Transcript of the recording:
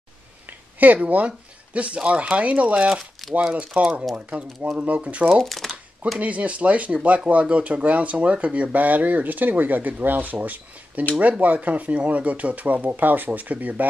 Hey everyone, this is our Hyena Laugh wireless car horn. It comes with one remote control. Quick and easy installation. Your black wire go to a ground somewhere. It could be your battery or just anywhere you got a good ground source. Then your red wire coming from your horn will go to a 12-volt power source. Could be your battery.